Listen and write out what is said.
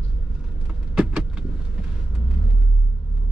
(no speech)